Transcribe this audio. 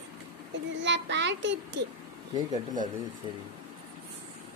இதுல பாட்டுச்சு. கேக் கட்டல அது. சரி.